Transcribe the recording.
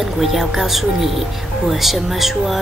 我要告诉你，我什么说。